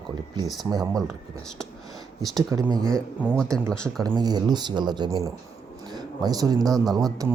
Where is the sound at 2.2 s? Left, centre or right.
Centre.